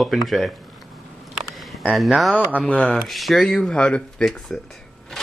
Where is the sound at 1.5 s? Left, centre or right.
Centre.